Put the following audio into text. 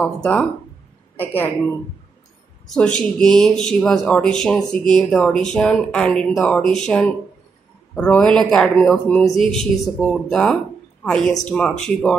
Of the academy. So she gave the audition, and in the audition, Royal Academy of Music, she scored the highest mark. She got.